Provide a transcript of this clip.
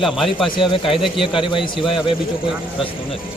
એટલે અમારી પાસે હવે કાયદાકીય કાર્યવાહી સિવાય હવે બીજો કોઈ રસ્તો નથી.